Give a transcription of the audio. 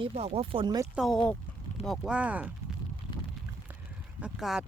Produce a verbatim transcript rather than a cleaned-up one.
นี่บอกว่าฝนไม่ตก บอกว่า อากาศ